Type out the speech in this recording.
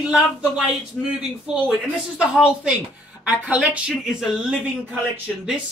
Love the way it's moving forward. And this is the whole thing. A collection is a living collection. This